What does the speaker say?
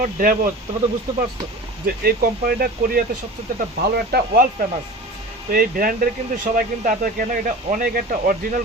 ডেভো, তোমরা তো বুঝতে পারছো যে এই কোম্পানিটা কোরিয়াতে সবচেয়ে একটা ভালো একটা ওয়ার্ল্ড ফেমাস। তো এই ব্র্যান্ডের কিন্তু সবাই কিন্তু হাতে কেন, এটা অনেক একটা অরিজিনাল।